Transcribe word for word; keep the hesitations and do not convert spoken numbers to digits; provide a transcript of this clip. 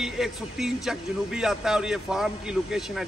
एक सौ तीन चक जनूबी आता है और ये फार्म की लोकेशन है।